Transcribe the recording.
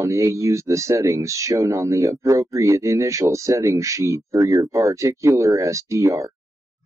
Use the settings shown on the appropriate initial setting sheet for your particular SDR.